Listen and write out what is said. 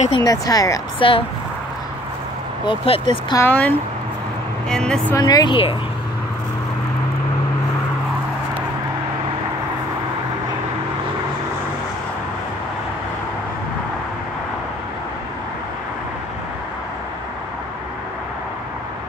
Anything that's higher up. So we'll put this pollen in this one right here.